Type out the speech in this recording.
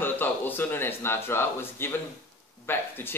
Hertog, also known as Nadra, was given back to